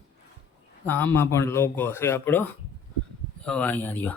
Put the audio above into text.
આમાં પણ લોગો છે આપણો. હવે અહીંયા રહ્યો.